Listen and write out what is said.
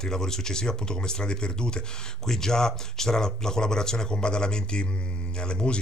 Lavori successivi, appunto come Strade Perdute. Qui già ci sarà la collaborazione con Badalamenti alle musiche.